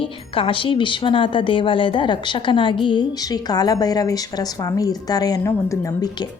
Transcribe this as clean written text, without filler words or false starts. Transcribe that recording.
ಕಾಶಿ ವಿಶ್ವನಾಥ ದೇವಾಲಯದ ರಕ್ಷಕನಾಗಿ ಶ್ರೀ ಕಾಲಭೈರವೇಶ್ವರ ಸ್ವಾಮಿ ಇರ್ತಾರೆ ಅನ್ನೋ ಒಂದು ನಂಬಿಕೆ.